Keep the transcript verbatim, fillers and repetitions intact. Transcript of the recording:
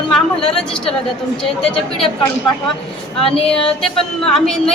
मग आम्हाला रजिस्टर द्या तुमचे, त्याचे P D F काढून पाठवा आणि ते पण आम्ही नाही.